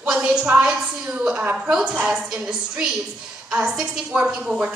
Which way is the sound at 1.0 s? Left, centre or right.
Centre.